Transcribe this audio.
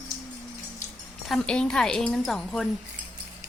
ทำเองถ่ายเองกันสองคน